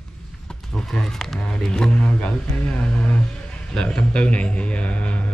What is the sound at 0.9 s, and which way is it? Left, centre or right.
Speech, centre.